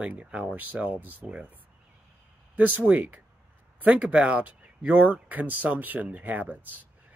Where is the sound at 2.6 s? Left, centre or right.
Right.